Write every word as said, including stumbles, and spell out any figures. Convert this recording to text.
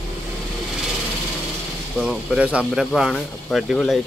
ഇപ്പോൾ ഒരു സംരംഭമാണ്. അപ്പോൾ അടിപൊളിയായിട്ട്.